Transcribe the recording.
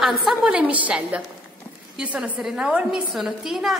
Ensemble e Michelle. Io sono Serena Olmi, sono Tina.